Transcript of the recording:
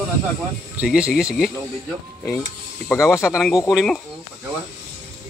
Nasa kuan. Sige, sige, sige. Long video. Eh, ipagawas sa tanang Goku nimo. Pagawa.